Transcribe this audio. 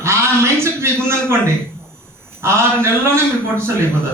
ఆ mind set మీకు ఉందనుకోండి, 6 నెలల్లోనే మీరు కోటీశ్వరులు అయిపోతారు.